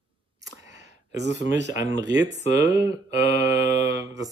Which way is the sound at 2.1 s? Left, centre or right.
Right.